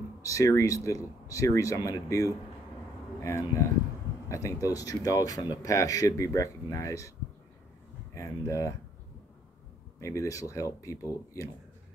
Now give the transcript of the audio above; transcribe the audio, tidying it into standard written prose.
Series, little series I'm going to do, and I think those two dogs from the past should be recognized, and maybe this will help people, you know.